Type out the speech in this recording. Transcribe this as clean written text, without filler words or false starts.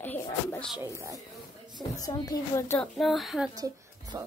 Here, I'm gonna show you guys. Since some people don't know how to fold.